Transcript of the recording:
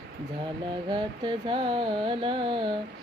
झाला घात झाला.